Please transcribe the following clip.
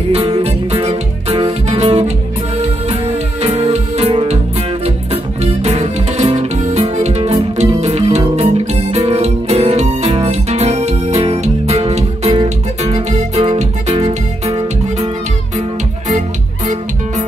(no speech)